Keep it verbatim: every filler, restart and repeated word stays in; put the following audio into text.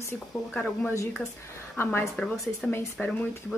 Consigo colocar algumas dicas a mais pra vocês também. Espero muito que vocês